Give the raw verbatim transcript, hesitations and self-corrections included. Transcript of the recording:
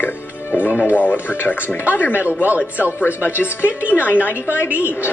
Luma Wallet protects me. Other metal wallets sell for as much as fifty-nine ninety-five each.